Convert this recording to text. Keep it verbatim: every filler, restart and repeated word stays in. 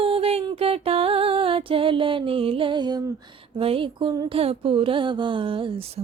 Venkatachala Nilayam వైకుంఠపురవాసం.